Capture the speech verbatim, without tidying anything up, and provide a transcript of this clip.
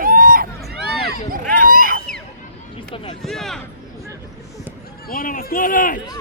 Мяч, Чисто мяч. Здорово, скорость!